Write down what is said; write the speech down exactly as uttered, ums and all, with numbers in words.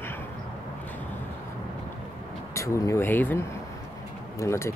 To New Haven. I'm gonna take